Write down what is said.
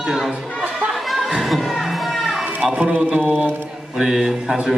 앞으로도 우리 자주.